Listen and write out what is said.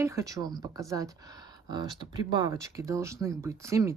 Хочу вам показать, что прибавочки должны быть